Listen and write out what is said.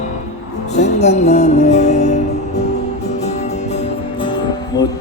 생각나네.